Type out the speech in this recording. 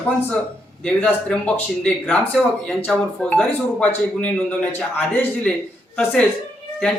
सरपंच देविदास त्र्यंबक शिंदे ग्रामसेवक यांच्यावर फौजदारी स्वरूपाचे गुन्हे नोंदवण्याचे आदेश दिले. तसेच.